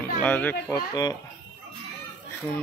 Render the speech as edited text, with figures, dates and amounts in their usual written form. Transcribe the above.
যে কত সুন্দর।